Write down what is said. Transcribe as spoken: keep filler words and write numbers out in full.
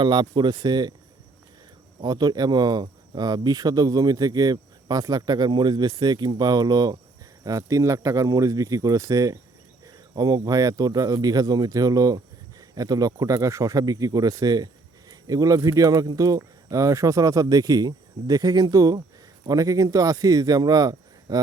লাভ করেছে, অত বিশ শতক জমি থেকে পাঁচ লাখ টাকার মরিচ বেচছে, কিংবা হলো তিন লাখ টাকার মরিচ বিক্রি করেছে, অমুক ভাই এতটা বিঘা জমিতে হলো এত লক্ষ টাকার শশা বিক্রি করেছে। এগুলো ভিডিও আমরা কিন্তু সচরাচর দেখি। দেখে কিন্তু অনেকে কিন্তু আছি যে আমরা।